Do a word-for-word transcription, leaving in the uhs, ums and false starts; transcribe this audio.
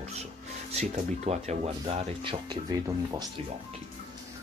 Siete abituati a guardare ciò che vedono i vostri occhi.